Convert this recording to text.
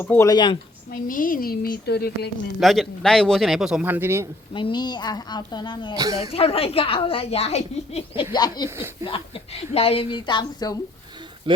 ผู้แล้วยัง ไม่มีนี่มีตัวเล็กๆนี่ แล้วจะได้วัวที่ไหนผสมพันธุ์ที่นี้ ไม่มีเอาตัวนั้นเลยได้เท่าไรก็เอาละยาย ยายยังมีตังค์สม